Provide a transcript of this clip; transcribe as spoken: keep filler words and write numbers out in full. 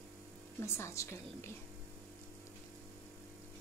Massage करेंगे।